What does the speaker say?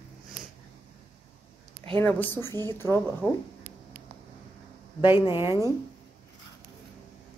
هنا بصوا في تراب اهو باينة يعني.